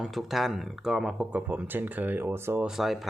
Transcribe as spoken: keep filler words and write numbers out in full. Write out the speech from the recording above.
ทุกท่านก็มาพบกับผมเช่นเคยโอโซ่สร้อยพระ